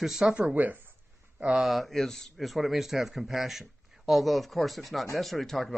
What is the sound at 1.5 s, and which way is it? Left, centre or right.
Speech, centre.